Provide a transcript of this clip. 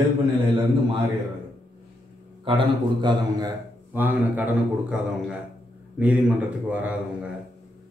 இயல்பு நிலையிலேருந்து மாறிடுறது. கடனை கொடுக்காதவங்க, வாங்கின கடனை கொடுக்காதவங்க, நீதிமன்றத்துக்கு வராதவங்க.